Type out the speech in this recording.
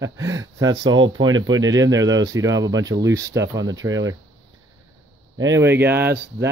That's the whole point of putting it in there, though, so you don't have a bunch of loose stuff on the trailer. Anyway, guys,